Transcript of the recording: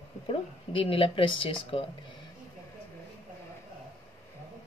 ఇప్పుడు దీన్ని ఇలా ప్రెస్ చేసుకోవాలి.